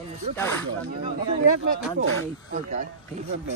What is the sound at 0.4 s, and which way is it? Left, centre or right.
Speech, centre.